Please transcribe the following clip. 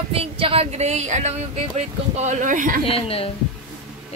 Pink tsaka gray. Alam mo yung favorite kong color. Yan o.